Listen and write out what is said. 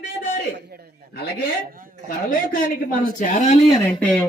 దారి. అలాగే పరలోకానికి మనం చేరాలి అని అంటే.